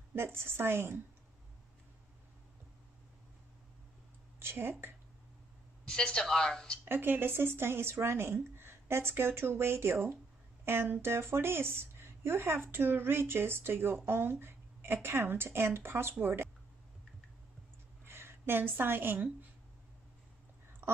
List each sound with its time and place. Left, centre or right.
0.1 s speech: right
4.4 s speech: right
5.9 s a woman's voice: centre
6.8 s speech: right
18.0 s a sound: right
20.8 s a sound: right